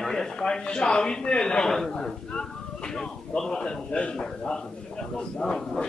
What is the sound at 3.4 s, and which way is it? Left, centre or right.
Speech, centre.